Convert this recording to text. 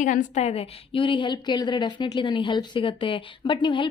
ಅನಿಸ್ತಾ ಇದೆ, ಇವ್ರಿಗೆ ಹೆಲ್ಪ್ ಕೇಳಿದ್ರೆ ಡೆಫಿನೆಟ್ಲಿ ನನಗೆ ಹೆಲ್ಪ್ ಸಿಗುತ್ತೆ. ಬಟ್ ನೀವು ಹೆಲ್ಪ್.